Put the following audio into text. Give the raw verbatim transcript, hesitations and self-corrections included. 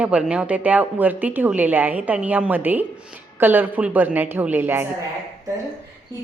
बरण्या होत्या त्या वरती ठेवलेल्या आहेत आणि यामध्ये कलरफुल बरण्या ठेवलेल्या आहेत. तर.